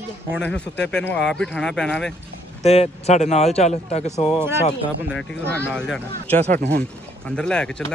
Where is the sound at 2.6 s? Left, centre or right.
Left.